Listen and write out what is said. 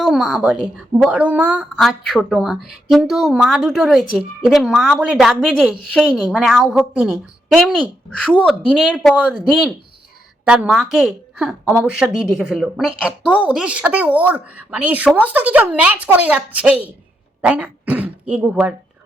মা বলে, বড় মা আর ছোট মা, কিন্তু মা দুটো রয়েছে, এদের মা বলে ডাকবে যে সেই নেই, মানে আওভক্তি নেই। তেমনি শুয়ো দিনের পর দিন তার মাকে, হ্যাঁ, অমাবস্যা দিয়ে ডেকে ফেললো। মানে এত ওদের সাথে ওর মানে সমস্ত কিছু ম্যাচ করে যাচ্ছে, তাই না? এগো হোয়াট.